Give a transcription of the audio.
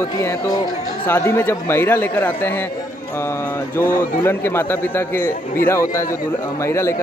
होती हैं तो शादी में जब महिरा लेकर आते हैं, जो दुल्हन के माता पिता के बीरा होता है, जो महिरा लेकर।